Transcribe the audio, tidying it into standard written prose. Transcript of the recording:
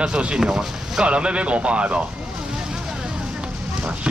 做信用啊，敢有人欲买500的无？